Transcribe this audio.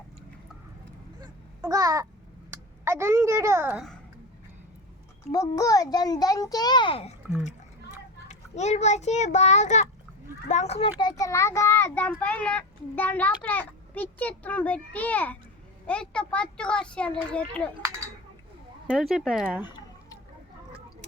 అది ఉంది చూడు బొగ్గు, దాన్ని దంచి నీళ్ళు పోసి బాగా బంకమట్టి వచ్చేలాగా దానిపైన దాని లోపల పిచ్చి విత్తనం పెట్టి వేస్తే పట్టుగా వస్తాయి చెట్లు. ఎవరు చెప్పారా?